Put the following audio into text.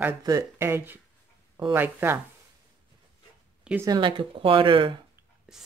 at the edge like that, using like a quarter.